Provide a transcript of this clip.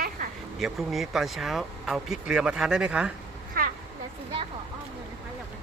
ค่ะ เดี๋ยวพรุ่งนี้ตอนเช้าเอาพริกเกลือมาทานได้ไหมคะ ค่ะเดี๋ยวซีได้ขออ้อมมือนะคะเดี๋ยวมัน